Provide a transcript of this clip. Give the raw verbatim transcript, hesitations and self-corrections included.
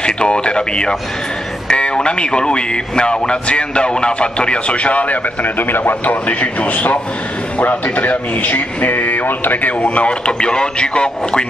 Fitoterapia. È un amico, lui ha un'azienda, una fattoria sociale aperta nel duemilaquattordici, giusto, con altri tre amici, e oltre che un orto biologico, quindi.